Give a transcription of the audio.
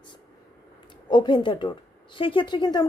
Open the door. সেই ক্ষেত্রে কিন্তু আমরা